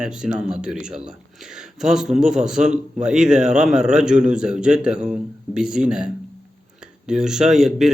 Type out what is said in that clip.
Hepsini anlatıyor inşallah. Faslun, bu fasıl, ve izâ ramer raculu zevcetehu bizine diyor, şayet bir